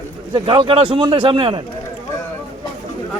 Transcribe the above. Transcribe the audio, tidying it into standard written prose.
যে গাল কাটা সুমনের সামনে আনেন।